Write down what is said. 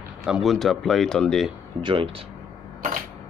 I'm going to apply it on the joint.